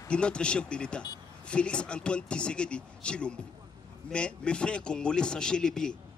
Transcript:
De notre chef de l'État, Félix Antoine Tshisekedi Tshilombo. Mais mes frères congolais, sachez-le bien.